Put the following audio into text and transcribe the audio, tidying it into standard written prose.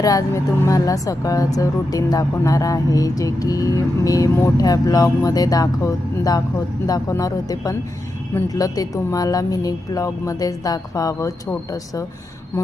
तर आज मी तुम्हाला सकाळचं रुटीन दाखवणार आहे, जे की मी मोठ्या ब्लॉगमध्ये दाखवणार होते, पण म्हटलं ते तुम्हाला मिनी ब्लॉगमध्येच दाखवावं छोटंसं.